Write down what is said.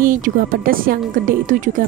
Juga pedas, yang gede itu juga.